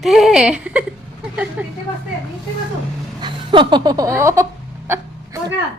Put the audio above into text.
ते तिथे बसते, मी इथे बसू. बघा.